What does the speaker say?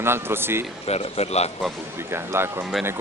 Un altro sì per l'acqua pubblica. L'acqua è un bene